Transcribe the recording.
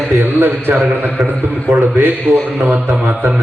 ಎಲ್ಲ ವಿಚಾರಗಳನ್ನ ಕಣ್ತುಂಬಿಕೊಳ್ಳಬೇಕು ಅನ್ನುವಂಥ ಮಾತನ್ನ.